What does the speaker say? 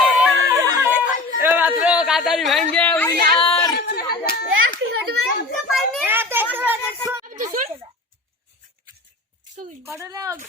এ মাত্র কাতারি ভেঙ্গে উইনার।